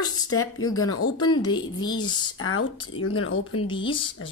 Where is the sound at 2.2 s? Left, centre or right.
Left.